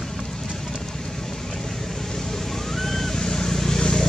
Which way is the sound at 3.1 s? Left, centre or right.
Left.